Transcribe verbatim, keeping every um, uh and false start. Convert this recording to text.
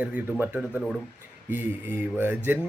കരുതിയിട്ട് മറ്റൊരുത്തനോടും ഈ ഈ ജന്മ.